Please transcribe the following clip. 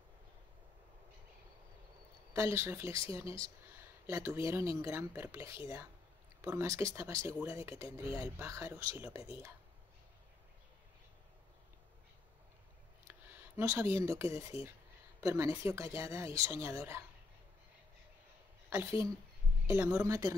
Tales reflexiones la tuvieron en gran perplejidad, por más que estaba segura de que tendría el pájaro si lo pedía. No sabiendo qué decir, permaneció callada y soñadora. Al fin, el amor maternal.